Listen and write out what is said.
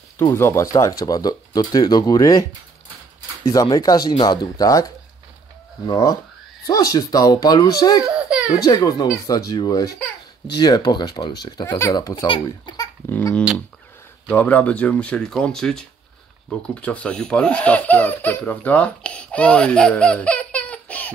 Tu zobacz, tak, trzeba do góry i zamykasz i na dół, tak? No. Co się stało, paluszek? To gdzie go znowu wsadziłeś? Gdzie? Pokaż paluszek, tata zaraz pocałuje. Dobra, będziemy musieli kończyć, bo Kupcio wsadził paluszka w klatkę, prawda? Ojej.